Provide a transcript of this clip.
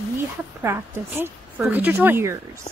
We have practiced for years.